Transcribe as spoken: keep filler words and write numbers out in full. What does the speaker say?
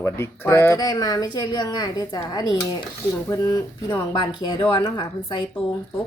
วัสดีครับ กว่าจะได้มาไม่ใช่เรื่องง่ายเด้อจ้ะอันนี้กุ้งเพิ่นพี่น้องบ้านแคดอนเนาะค่ะเพิ่นใส่ตรงตก